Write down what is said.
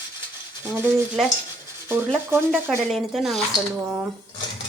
எங்களோட வீட்டில் ஊரில் கொண்ட கடலைன்னு தான் நாங்கள் சொல்லுவோம்.